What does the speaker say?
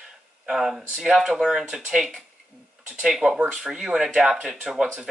So you have to learn to take what works for you and adapt it to what's